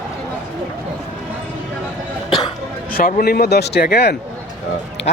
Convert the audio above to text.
সর্বনিম্ন 10 টাকা কেন?